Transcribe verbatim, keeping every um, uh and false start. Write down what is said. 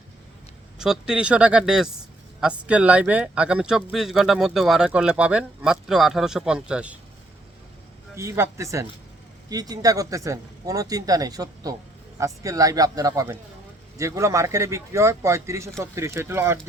ছত্রিশশো টাকা ড্রেস আজকের লাইভে আগামী চব্বিশ ঘন্টার মধ্যে অর্ডার করলে পাবেন মাত্র আঠারোশো পঞ্চাশ। কি ভাবতেছেন, কি চিন্তা করতেছেন? কোনো চিন্তা নেই, সত্য। আজকের লাইভে আপনারা পাবেন যেগুলো মার্কেটে বিক্রি হয় পঁয়ত্রিশশো, ছত্রিশশো, এটা হলো।